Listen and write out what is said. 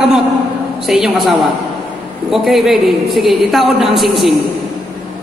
Kamot sa inyong asawa. Okay, ready. Sige, itaod na ang singsing.